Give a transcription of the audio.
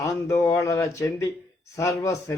ఆందోళన చెంది సర్వ.